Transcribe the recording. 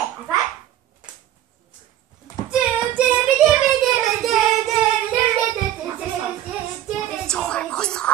High five.